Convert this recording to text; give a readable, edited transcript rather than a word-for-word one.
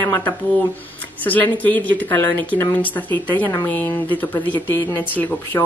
Που σας λένε και οι ίδιοι ότι καλό είναι εκεί να μην σταθείτε για να μην δει το παιδί, γιατί είναι έτσι λίγο πιο.